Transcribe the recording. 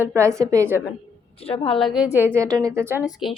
প্রাইসে পেয়ে যাবেন। যেটা ভালো লাগে, যে যেটা নিতে চান স্ক্রিন।